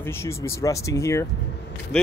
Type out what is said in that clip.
Issues with rusting here.